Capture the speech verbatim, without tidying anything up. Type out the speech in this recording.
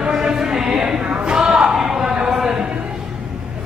Everyone knows your name. Ah, people have more than.